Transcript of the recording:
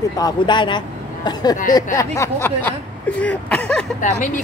ติดต่อคุณได้นะ แต่ นี่ครบเลยนะ แต่ไม่มี